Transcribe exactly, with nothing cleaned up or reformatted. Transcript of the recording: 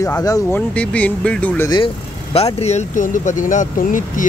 அதாவது one TB inbuilt உள்ளது. Battery health வந்து பார்த்திங்கன்னா தொண்ணூற்றி.